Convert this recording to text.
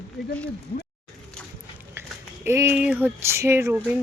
এই হচ্ছে।